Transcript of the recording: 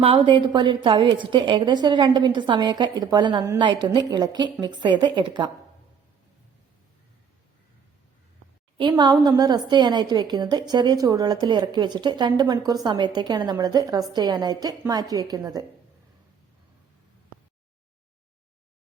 മാവ് ഇതുപോലെ ഒരു തവി വെച്ചിട്ട് ഏകദേശം ഒരു 2 മിനിറ്റ് സമയമൊക്കെ ഇതുപോലെ നന്നായിട്ടൊന്ന് ഇളക്കി മിക്സ് ചെയ്ത് എടുക്കാം. ഈ മാവ് നമ്മൾ റെസ്റ്റ് ചെയ്യാനായിട്ട് വെക്കുന്നത് ചെറിയ ചൂടുവെള്ളത്തിൽ ഇറക്കി വെച്ചിട്ട് 2 മണിക്കൂർ സമയത്തേക്കാണ് നമ്മളിത് റെസ്റ്റ് ചെയ്യാനായിട്ട് മാറ്റി വെക്കുന്നത്.